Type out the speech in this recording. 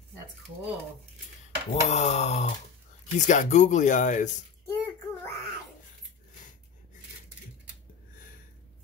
That's cool. Whoa. He's got googly eyes. Googly eyes.